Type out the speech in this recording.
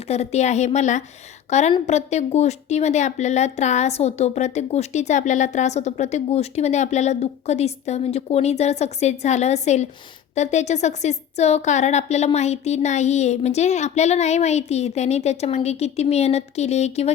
तर ते आहे मला. कारण प्रत्येक गोष्टीमध्ये आपल्याला त्रास होतो, प्रत्येक गोष्टीचा आपल्याला त्रास होतो, प्रत्येक गोष्टीमध्ये आपल्याला दुःख दिसतं. म्हणजे कोणी जर सक्सेस झालं असेल तर त्याच्या सक्सेसचं कारण आपल्याला माहिती नाही आहे, म्हणजे आपल्याला नाही माहिती आहे त्याने त्याच्यामागे किती मेहनत केली आहे किंवा.